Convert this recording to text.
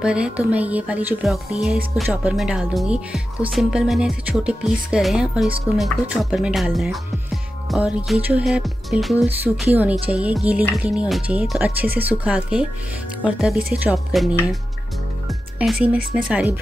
पर है तो मैं ये वाली जो ब्रोकली है इसको चॉपर में डाल दूँगी। तो सिंपल मैंने ऐसे छोटे पीस करे हैं और इसको मेरे को चॉपर में डालना है। और ये जो है बिल्कुल सूखी होनी चाहिए, गीली गीली नहीं होनी चाहिए। तो अच्छे से सुखा के और तब इसे चॉप करनी है। ऐसी मैं इसमें सारी।